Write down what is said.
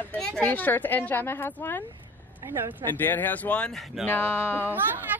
These shirts, and Gemma has one. I know it's not. And Dad has one? No. No.